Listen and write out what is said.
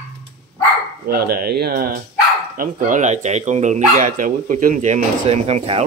Rồi để đóng cửa lại chạy con đường đi ra cho quý cô chú anh chị mình xem tham khảo.